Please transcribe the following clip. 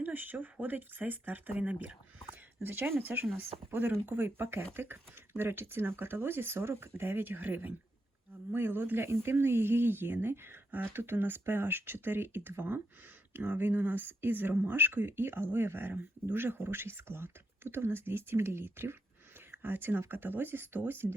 Що входить в цей стартовий набір? Звичайно, це ж у нас подарунковий пакетик. До речі, ціна в каталозі 49 гривень. Мило для інтимної гігієни. Тут у нас pH 4,2. Він у нас із ромашкою і алоє вера. Дуже хороший склад. Тут у нас 200 мл. Ціна в каталозі 170.